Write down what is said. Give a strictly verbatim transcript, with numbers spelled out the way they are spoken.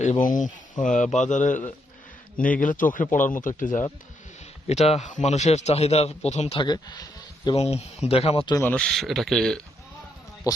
এবং বাজারে নিয়ে গেলে চোখে পড়ার মতো একটি জাত। এটা মানুষের চাহিদার প্রথম থাকে এবং দেখা মাত্রই মানুষ এটাকে।